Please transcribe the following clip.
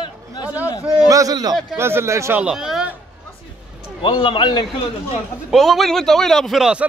ما زلنا ما زلنا ان شاء الله. والله معلم كله. وين أبو فراس؟